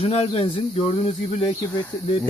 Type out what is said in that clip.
Orijinal benzin gördüğünüz gibi LPG.